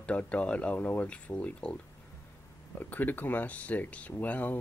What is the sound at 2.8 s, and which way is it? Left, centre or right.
Speech, left.